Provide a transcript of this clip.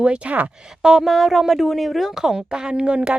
ด้วยค่ะ ต่อมาเรามาดูในเรื่องของการเงินการ